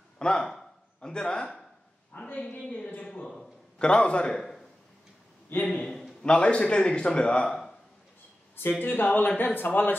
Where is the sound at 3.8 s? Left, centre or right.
Left.